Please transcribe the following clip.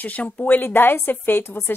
O shampoo, ele dá esse efeito, você